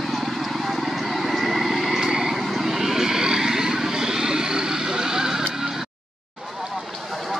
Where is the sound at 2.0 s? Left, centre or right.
Centre.